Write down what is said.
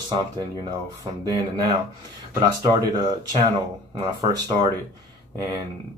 Something, you know, from then to now. But I started a channel when I first started, and